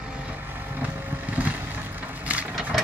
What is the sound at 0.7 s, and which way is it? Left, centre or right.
Vehicle, right.